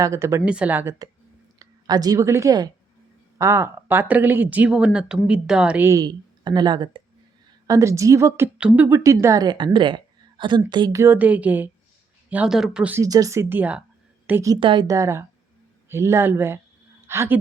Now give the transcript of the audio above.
ಆಗುತ್ತೆ, ಬಣ್ಣಿಸಲಾಗುತ್ತೆ. ಆ ಜೀವಗಳಿಗೆ, ಆ ಪಾತ್ರಗಳಿಗೆ ಜೀವವನ್ನು ತುಂಬಿದ್ದಾರೆ ಅನ್ನಲಾಗತ್ತೆ. ಅಂದರೆ ಜೀವಕ್ಕೆ ತುಂಬಿಬಿಟ್ಟಿದ್ದಾರೆ ಅಂದರೆ ಅದನ್ನು ತೆಗೆಯೋದೇಗೆ? ಯಾವ್ದಾದ್ರು ಪ್ರೊಸೀಜರ್ಸ್ ಇದೆಯಾ? ತೆಗೀತಾ ಇದ್ದಾರಾ? ಇಲ್ಲ ಅಲ್ವೇ? ಹಾಗೆ.